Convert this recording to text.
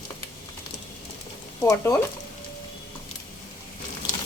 পটল।